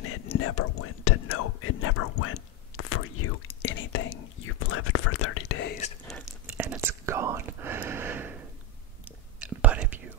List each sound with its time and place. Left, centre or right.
0.0 s whispering: left
6.4 s whispering: right
9.5 s whispering: right